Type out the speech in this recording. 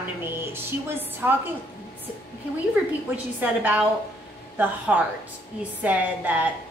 To me, she was talking, can we repeat what you said about the heart? You said that.